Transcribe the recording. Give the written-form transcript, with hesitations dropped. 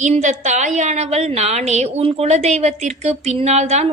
இந்த தாயானவள் நானே. உன் குலதெய்வத்திற்கு பின்னால் தான்.